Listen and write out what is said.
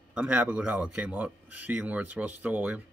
I'm happy with how it came out, seeing where it's Rustoleum.